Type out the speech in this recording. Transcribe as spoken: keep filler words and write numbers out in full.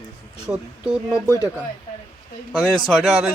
সত্তর নব্বই টাকা। মানে ছয়টা।